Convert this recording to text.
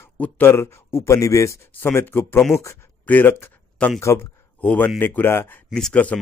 उत्तर उपनिवेश समेतको प्रमुख प्रेरक तङ्खब हो भन्ने कुरा निष्कर्षमा।